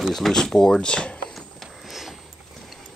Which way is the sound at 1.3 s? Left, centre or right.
Centre.